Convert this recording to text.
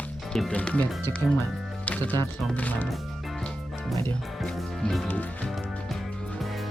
เก็บเลย แบตจะเครื่องหมายสตาร์ทสองจังหวะจังหวะเดียว ไม่รู้